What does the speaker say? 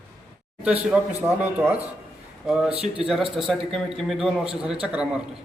तहसील ऑफिसला आलो होतो आज. शेतीच्या रस्त्यासाठी कमीत कमी 2 वर्ष झाले चकरा मारतोय.